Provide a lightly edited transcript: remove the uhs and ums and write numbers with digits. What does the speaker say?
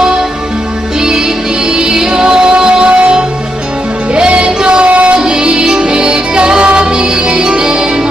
Di Dio, che togli i peccati del